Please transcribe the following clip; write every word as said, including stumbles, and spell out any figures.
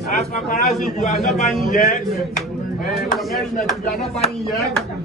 As paparazzi, if you are not buying yet, uh, for merriment, if you are not buying yet.